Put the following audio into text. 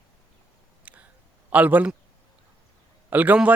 अलगमवार।